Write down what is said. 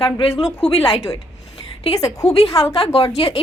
কারণ ড্রেসগুলো খুবই লাইট ওয়েট, ঠিক আছে, খুবই হালকা, গর্জিয়াস।